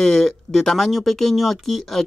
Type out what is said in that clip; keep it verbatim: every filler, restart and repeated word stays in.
De tamaño pequeño aquí,